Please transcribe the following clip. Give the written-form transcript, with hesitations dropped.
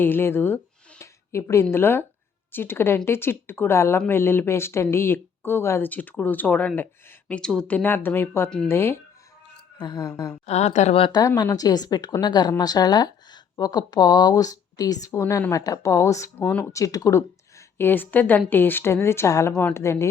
వేయలేదు. ఇప్పుడు ఇందులో చిటికెడు అంటే చిటికెడు అల్లం వెల్లుల్లి పేస్ట్ అండి. ఎక్కువ కాదు, చిటికెడు. చూడండి, మీకు చూస్తేనే అర్థమైపోతుంది. ఆ తర్వాత మనం చేసి పెట్టుకున్న గరం మసాలా ఒక పావు టీ స్పూన్ అనమాట. పావు స్పూను చిటికెడు వేస్తే దాని టేస్ట్ అనేది చాలా బాగుంటుందండి.